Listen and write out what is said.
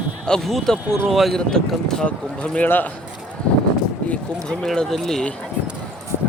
ಅಭೂತಪೂರ್ವವಾಗಿರತಕ್ಕಂಥ ಕುಂಭಮೇಳ. ಈ ಕುಂಭಮೇಳದಲ್ಲಿ.